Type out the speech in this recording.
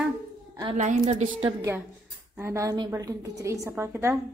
ᱟᱨ ᱞᱟᱭᱤᱱ ᱫᱚ ᱰᱤᱥᱴᱟᱵ ᱜᱮᱭᱟ᱾ ᱟᱨ ᱱᱚᱜᱼᱚᱭ ᱢᱤᱫ ᱵᱟᱹᱞᱴᱤᱱ ᱠᱤᱪᱨᱤᱡ ᱤᱧ ᱥᱟᱯᱷᱟ ᱠᱮᱫᱟ᱾